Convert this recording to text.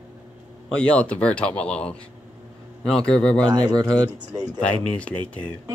I yell at the very top of my lungs. I don't care if everybody in the neighborhood. 5 minutes later.